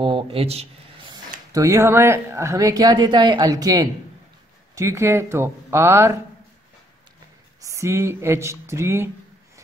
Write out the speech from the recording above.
तो ये हमें क्या देता है? अल्केन, ठीक है। तो RCH3।